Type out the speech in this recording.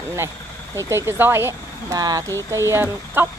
Này, cái cây roi ấy và cái cây cóc.